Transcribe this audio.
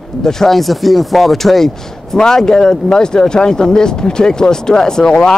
The trains are few and far between. From what I gather, most of the trains on this particular stretch of the